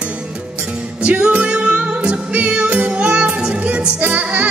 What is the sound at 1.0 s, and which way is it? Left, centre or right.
Music, right.